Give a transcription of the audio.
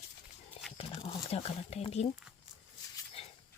นี่กำลังออกเจ้า กำลังแทงดิน